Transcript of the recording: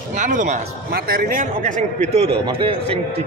Nganu to, Mas, materinya kan oke sing beda to, maksudnya sing di.